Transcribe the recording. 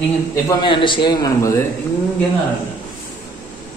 நீங்கள் எப்போவுமே வந்து ஷேவிங் பண்ணும்போது இங்கே தான் ஆரம்பிக்கணும்.